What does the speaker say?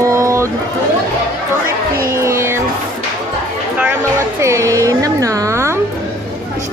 Philippines. Caramel latte. Nam nam.